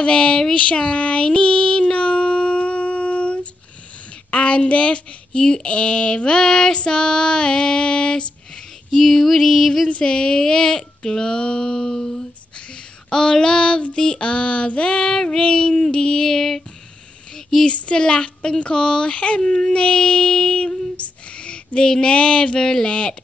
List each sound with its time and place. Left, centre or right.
0.0 s speech: left
1.2 s child singing: left
4.3 s speech: left
6.5 s speech: centre
8.9 s female singing: centre
10.0 s speech: left
16.3 s female singing: centre
17.6 s speech: left
20.9 s a sound: left
21.7 s speech: left